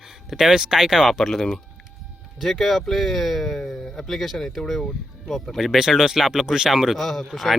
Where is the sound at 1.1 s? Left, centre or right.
Centre.